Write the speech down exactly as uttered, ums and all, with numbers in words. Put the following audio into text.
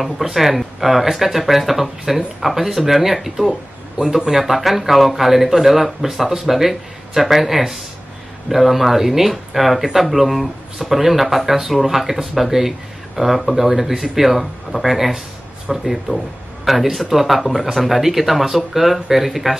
puluh persen. Uh, S K C P N S delapan puluh persen itu apa sih sebenarnya? Itu untuk menyatakan kalau kalian itu adalah berstatus sebagai C P N S. Dalam hal ini uh, kita belum sepenuhnya mendapatkan seluruh hak kita sebagai uh, pegawai negeri sipil atau P N S, seperti itu. Nah, jadi setelah tahap pemberkasan tadi kita masuk ke verifikasi.